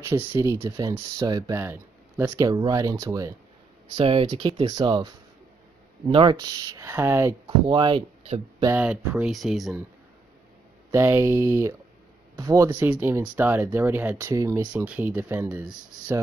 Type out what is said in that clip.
City defense so bad? Let's get right into it. So to kick this off, Norwich had quite a bad preseason. Before the season even started, they already had two missing key defenders. So